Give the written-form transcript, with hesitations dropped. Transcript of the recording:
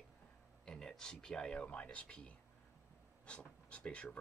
Init cpio minus p space your